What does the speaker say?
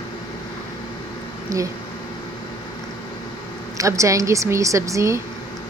ये अब जाएंगी इसमें ये सब्ज़ियाँ।